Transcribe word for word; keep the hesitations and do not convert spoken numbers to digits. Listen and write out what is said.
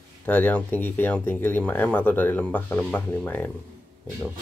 Dari yang tinggi ke yang tinggi lima M atau dari lembah ke lembah lima M gitu.